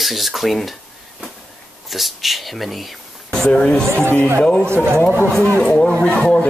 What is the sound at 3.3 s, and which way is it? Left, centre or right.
Speech, centre.